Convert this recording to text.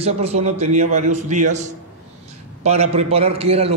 Esa persona tenía varios días para preparar qué era lo